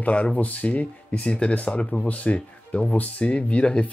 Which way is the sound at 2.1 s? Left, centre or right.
Left.